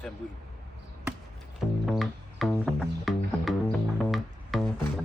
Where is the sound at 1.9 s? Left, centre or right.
Centre.